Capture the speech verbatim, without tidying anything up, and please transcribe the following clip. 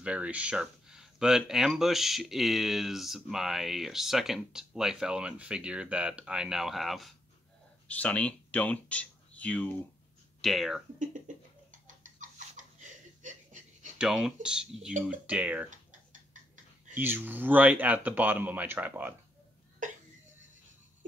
Very sharp. But Ambush is my second Life Element figure that I now have. Sunny, don't you dare. Don't you dare. He's right at the bottom of my tripod.